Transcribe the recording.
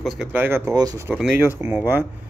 Que traiga todos sus tornillos como va.